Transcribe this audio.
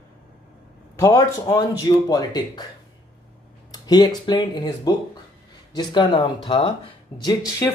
Thoughts on geopolitics he explained in his book, जिसका नाम था।